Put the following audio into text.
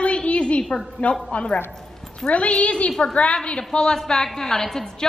Really easy for, nope, on the ground. It's really easy for gravity to pull us back down. It's its job.